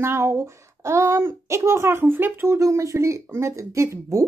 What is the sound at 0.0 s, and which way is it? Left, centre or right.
A child's voice, right.